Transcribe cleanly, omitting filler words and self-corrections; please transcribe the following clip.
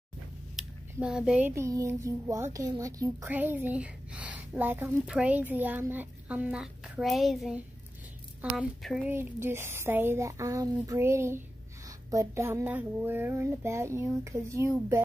My baby, and you walking like you crazy. Like I'm crazy. I'm not crazy. I'm pretty. Just say that I'm pretty. But I'm not worrying about you, 'cause you better.